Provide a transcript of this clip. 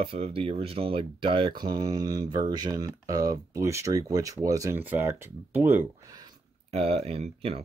Off of the original like Diaclone version of Bluestreak, which was in fact blue. And you know,